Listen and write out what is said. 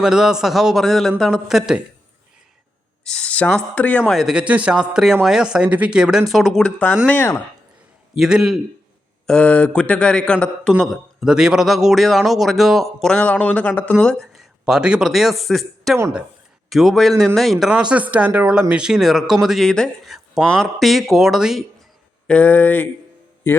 വനിതാ സഖാവ് പറഞ്ഞതിൽ എന്താണ് തെറ്റ്? ശാസ്ത്രീയമായ, തികച്ചും ശാസ്ത്രീയമായ സയൻറ്റിഫിക് എവിഡൻസോട് കൂടി തന്നെയാണ് ഇതിൽ കുറ്റക്കാരെ കണ്ടെത്തുന്നത്. അത് തീവ്രത കൂടിയതാണോ കുറഞ്ഞതാണോ എന്ന് കണ്ടെത്തുന്നത് പാർട്ടിക്ക് പ്രത്യേക സിസ്റ്റമുണ്ട്. ക്യൂബയിൽ നിന്ന് ഇന്റർനാഷണൽ സ്റ്റാൻഡേർഡുള്ള മെഷീൻ ഇറക്കുമതി ചെയ്ത് പാർട്ടി കോടതി.